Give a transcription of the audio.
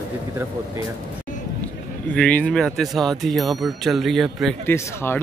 मस्जिद की तरफ होते हैं। ग्रीन्स में आते साथ ही यहाँ पर चल रही है प्रैक्टिस हार्ड।